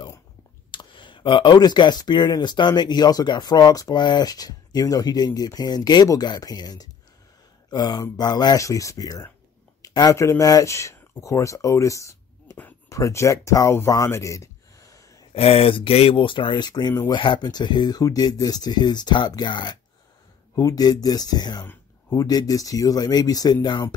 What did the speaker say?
Otis got speared in the stomach. He also got frog splashed, even though he didn't get pinned. Gable got pinned by Lashley's spear. After the match, of course, Otis projectile vomited as Gable started screaming, what happened to his, who did this to his top guy? Who did this to him? Who did this to you? It was like maybe sitting down.